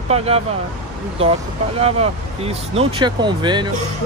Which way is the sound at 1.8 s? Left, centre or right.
Centre.